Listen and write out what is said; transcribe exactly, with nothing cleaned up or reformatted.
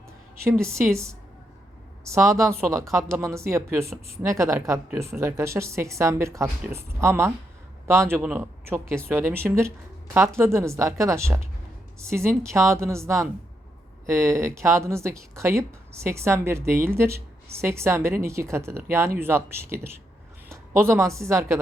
Şimdi siz sağdan sola katlamanızı yapıyorsunuz. Ne kadar katlıyorsunuz arkadaşlar? seksen bir katlıyorsunuz. Ama daha önce bunu çok kez söylemişimdir. Katladığınızda arkadaşlar sizin kağıdınızdan, e, kağıdınızdaki kayıp seksen bir değildir. seksen birin iki katıdır. Yani yüz altmış ikidir. O zaman siz arkadaşlar